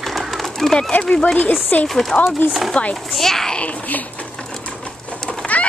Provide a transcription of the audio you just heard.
That everybody is safe with all these bikes. Yeah.